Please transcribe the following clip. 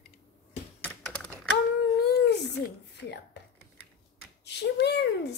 Amazing, Flip. She wins.